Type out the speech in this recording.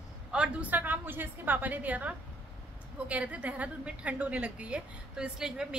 और दूसरा काम मुझे इसके पापा ने दिया था, वो कह रहे थे देहरादून में ठंड होने लग गई है, तो इसलिए जो है।